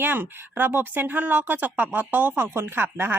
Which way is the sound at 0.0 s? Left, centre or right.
Right.